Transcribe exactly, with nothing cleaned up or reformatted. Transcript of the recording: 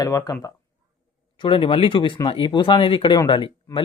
Work అంతా. చూడండి, మళ్ళీ చూపిస్తున్నా, ఈ పూస అనేది ఇక్కడే ఉండాలి. మళ్ళీ.